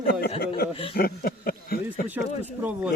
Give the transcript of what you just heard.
Ну і спочатку спробувати.